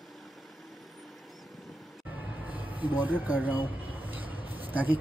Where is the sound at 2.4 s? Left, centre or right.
Right.